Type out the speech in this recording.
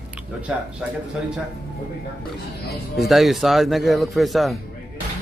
Yo, chat, should I get this hoodie, chat? Is that your size, nigga? Look for your size.